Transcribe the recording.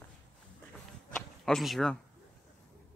Rasmus Fyr.